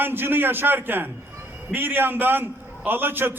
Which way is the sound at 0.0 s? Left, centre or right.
Right.